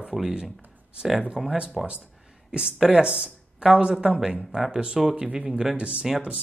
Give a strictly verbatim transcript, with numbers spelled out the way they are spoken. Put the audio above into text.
Fuligem. Serve como resposta. Estresse causa também. Tá? A pessoa que vive em grandes centros.